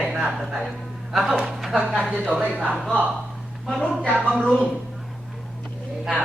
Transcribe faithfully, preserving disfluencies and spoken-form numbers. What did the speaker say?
นาฏได้เอ้าการจะจบได้อีกสามข้อ มนุษย์จะบำรุง